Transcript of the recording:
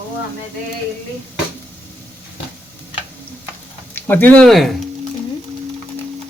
ಆಮೇಲೆ ಇಲ್ಲಿ ಮತ್ತಿದೇನೆ.